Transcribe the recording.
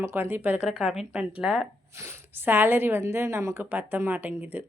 நமக்கு வந்து இப்போ இருக்கிற கமிட்மெண்ட்டில் சேலரி வந்து நமக்கு பற்ற மாட்டேங்குது.